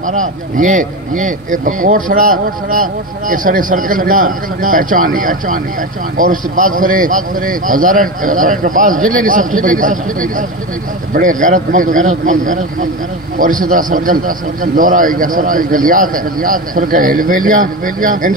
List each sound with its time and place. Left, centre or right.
0.0 s speech: right